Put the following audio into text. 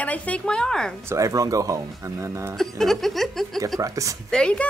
And I fake my arm. So everyone go home and then, you know, get practicing. There you go.